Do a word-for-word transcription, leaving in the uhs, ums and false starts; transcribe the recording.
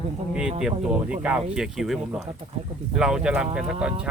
พี่เตรียมตัววันที่ เก้า เคลียร์คิวให้ผมหน่อย เราจะรำกันสักตอนเช้า